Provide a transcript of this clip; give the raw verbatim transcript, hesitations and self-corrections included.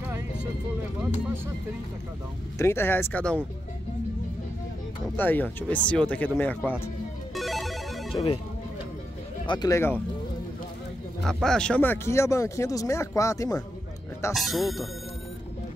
Aí, se for levar, faça trinta cada um. trinta reais cada um. Então tá aí, ó. Deixa eu ver esse outro aqui do sessenta e quatro. Deixa eu ver. Olha que legal. Rapaz, chama aqui a banquinha dos sessenta e quatro, hein, mano. Ele tá solto, ó.